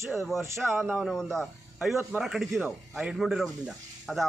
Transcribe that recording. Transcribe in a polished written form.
ವರ್ಷ ನಾವು ಒಂದು 50 ಮರ ಕಡಿತೀವಿ ನಾವು ಆ ಎಡ್ಮುಂಡಿ ರೋಗದಿಂದ. ಅದು.